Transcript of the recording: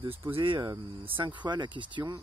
De se poser 5 fois la question.